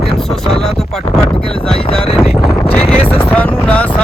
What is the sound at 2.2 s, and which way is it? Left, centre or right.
Speech, centre.